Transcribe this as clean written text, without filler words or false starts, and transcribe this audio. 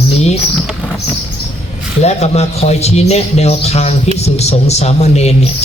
นี้ และก็มาคอยชี้แนะแนวทางภิกษุสงฆ์สามเณรเนี่ย